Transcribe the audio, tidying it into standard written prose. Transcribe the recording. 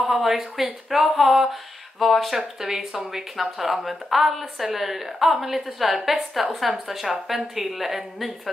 Har varit skitbra att ha. Vad köpte vi som vi knappt har använt alls? Eller ja, men lite sådär bästa och sämsta köpen till en nyfödd.